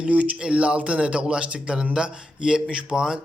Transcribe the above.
53-56 nete ulaştıklarında 70 puan.